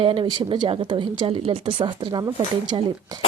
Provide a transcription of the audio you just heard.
ప్రయాణ విషయంలో జాగ్రత్త వహించాలి. లలిత సహస్రనామం పఠించాలి.